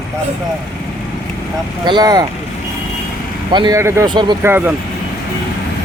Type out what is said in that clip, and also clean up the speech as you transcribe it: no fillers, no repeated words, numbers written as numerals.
খালা, পানি একটা শরবত খাওয়া যান।